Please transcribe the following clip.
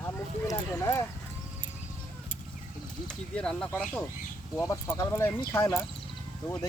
আর মুখ দিবি না এখন, হ্যাঁ? ঘি দিয়ে রান্না করা তো, ও আবার সকালবেলা এমনি খায় না, তো ও।